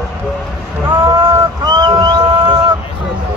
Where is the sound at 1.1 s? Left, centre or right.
Right.